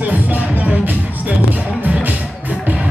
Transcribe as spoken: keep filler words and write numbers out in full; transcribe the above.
Stefano, Stefano.